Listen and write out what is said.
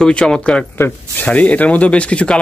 খুবই চমৎকার একটা শাড়ি, এটার মধ্যে বেশ কিছু কালার।